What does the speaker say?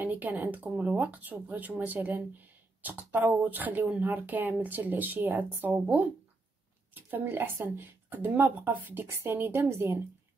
يعني كان عندكم الوقت وبغيتو مثلا تقطعوه وتخليوه النهار كامل حتى العشية عاد تصاوبوه، فمن الأحسن قد ما بقى في ديك السنيده مزيان.